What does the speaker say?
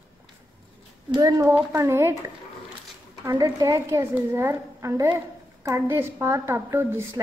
Then open it and take a scissor and cut this part up to this.